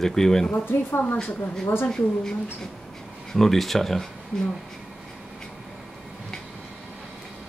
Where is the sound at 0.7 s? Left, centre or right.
Left.